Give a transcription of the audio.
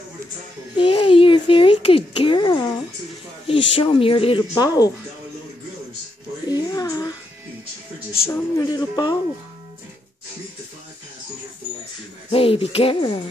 Yeah, you're a very good girl. You show me your little bow. Yeah. Show me your little bow. Baby girl.